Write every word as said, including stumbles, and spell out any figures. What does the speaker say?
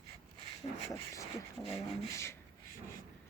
Kaktüs de havalanmış.